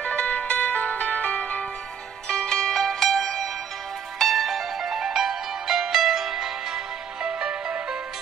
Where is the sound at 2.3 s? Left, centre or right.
Centre.